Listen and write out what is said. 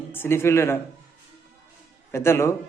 Cine field పెద్దలు.